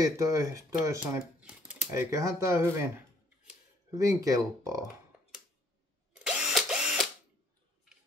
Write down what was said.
Töissä, niin eiköhän tää hyvin, hyvin kelpaa.